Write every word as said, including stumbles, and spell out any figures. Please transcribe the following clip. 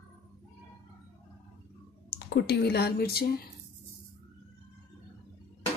कुटी हुई लाल मिर्चें।